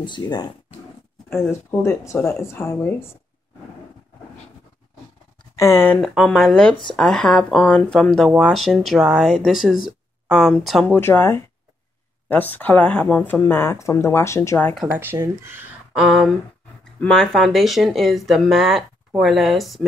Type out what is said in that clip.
See that? I just pulled it so that it's high waist. And on my lips, I have on from the Wash and Dry. This is Tumbledry. That's the color I have on from MAC, from the Wash and Dry collection. My foundation is the Matte Poreless.